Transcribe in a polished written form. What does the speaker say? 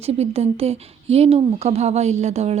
ಬಿದ್ದಂತೆ ಏನೂ ಮುಖಭಾವ ಇಲ್ಲದವಳಂತೆ.